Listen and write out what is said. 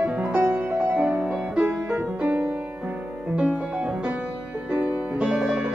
(no speech)